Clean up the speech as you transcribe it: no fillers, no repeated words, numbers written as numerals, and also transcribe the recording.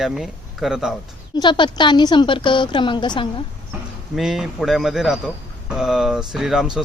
आम्ही करत आहोत. तुमचा पत्ता आणि संपर्क क्रमांक सांगा. मी पुण्यामध्ये राहतो. श्रीराम.